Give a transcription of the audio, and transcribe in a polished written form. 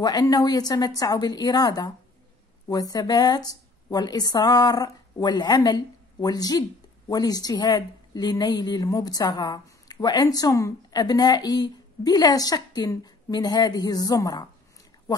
وأنه يتمتع بالإرادة والثبات والإصرار والعمل والجد والاجتهاد لنيل المبتغى، وأنتم أبنائي بلا شك من هذه الزمرة.